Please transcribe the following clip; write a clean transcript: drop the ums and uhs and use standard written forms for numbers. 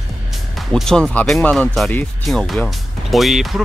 5,400만원짜리 스팅어고요. 거의 풀.